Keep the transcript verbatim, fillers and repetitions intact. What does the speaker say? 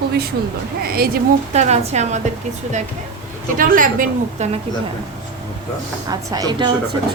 খুবই সুন্দর। হ্যাঁ, এই যে মুক্তার আছে আমাদের কিছু দেখেন, এটাও ল্যাববেন মুক্তা নাকি ভাই? মুক্তা। আচ্ছা, এটা হচ্ছে।